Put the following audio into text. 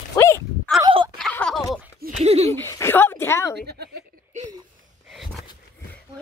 Wait! Ow! Ow! Calm down.